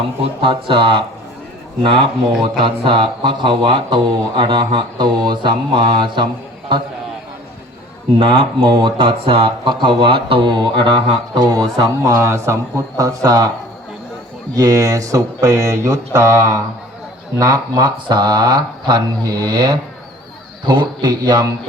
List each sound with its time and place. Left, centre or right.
0.4 s speech: right
2.4 s speech: right
8.2 s speech: right
14.5 s speech: right
17.3 s speech: right